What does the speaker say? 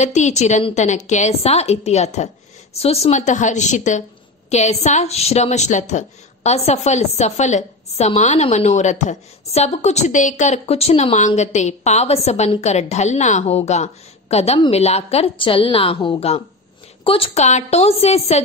चिरंतन कैसा इति अथ, सुस्मत हर्षित कैसा श्रमश्लथ, असफल सफल समान मनोरथ। सब कुछ देकर कुछ न मांगते, पावस बनकर ढलना होगा, कदम मिलाकर चलना होगा। कुछ कांटों से।